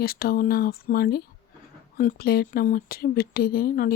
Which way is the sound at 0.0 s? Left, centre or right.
Left.